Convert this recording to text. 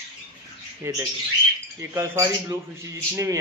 ये देखें, ये कल सारी ब्लू फिश जितनी भी।